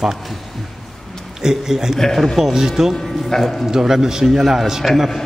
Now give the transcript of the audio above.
Infatti. E a proposito, dovrebbe segnalare, siccome